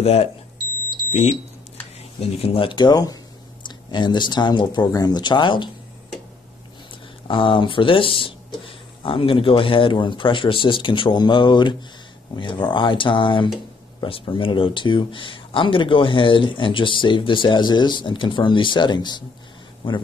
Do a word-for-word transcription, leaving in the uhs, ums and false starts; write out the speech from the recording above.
That beep, then you can let go. And this time we'll program the child. Um, for this, I'm gonna go ahead, we're in pressure assist control mode. We have our I time, breaths per minute oh two. I'm gonna go ahead and just save this as is and confirm these settings. Whenever